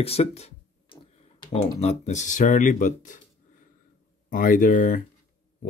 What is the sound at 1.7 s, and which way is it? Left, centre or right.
Speech, left.